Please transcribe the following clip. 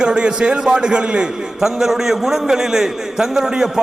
தங்களுடைய செயல்பாடுகளிலே, தங்களுடைய குணங்களிலே, தங்களுடைய